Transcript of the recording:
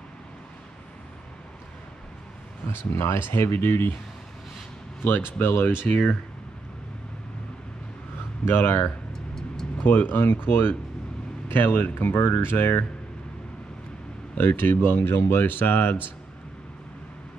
Got some nice heavy duty flex bellows here. Got our quote unquote catalytic converters there. O2 bungs on both sides.